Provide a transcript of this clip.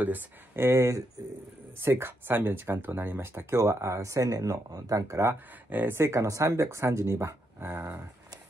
です。聖歌賛美の時間となりました。今日は千年の段から、聖歌の332番。